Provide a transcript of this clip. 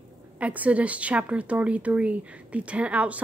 Exodus chapter 33, the tent outside.